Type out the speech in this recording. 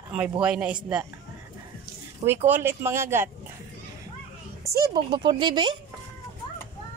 May buhay na isda. We call it mangagat. Sibog ba po, be?